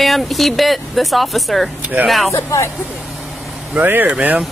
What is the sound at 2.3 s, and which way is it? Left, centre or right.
Speech, left.